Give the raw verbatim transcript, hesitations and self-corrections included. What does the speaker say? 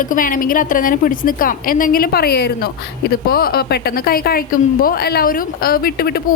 വേണമെങ്കിൽ അത്ര നേരം പിടിച്ചു നിൽക്കാം എന്നെങ്കിലും പറയായിരുന്നു. ഇതിപ്പോൾ പെട്ടെന്ന് കൈ കഴിക്കുമ്പോൾ എല്ലാവരും വിട്ടു വിട്ട്.